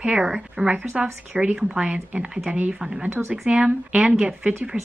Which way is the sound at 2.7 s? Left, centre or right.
Centre.